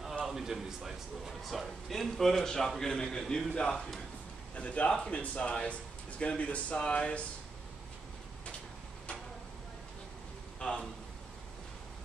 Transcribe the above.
Let me dim these lights a little bit, sorry. In Photoshop, we're going to make a new document. And the document size is going to be the size